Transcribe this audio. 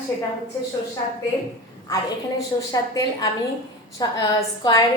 সেটা হচ্ছে সর্ষার তেল। আর এখানে সর্ষার তেল আমি স্কোয়ার।